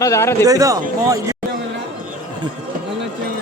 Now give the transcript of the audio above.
Dei do.